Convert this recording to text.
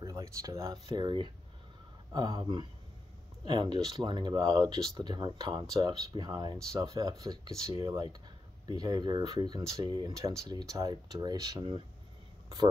Relates to that theory. And just learning about just the different concepts behind self-efficacy, like behavior, frequency, intensity, type, duration. For